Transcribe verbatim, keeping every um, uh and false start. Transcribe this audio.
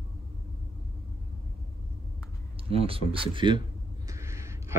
Ja, das war ein bisschen viel.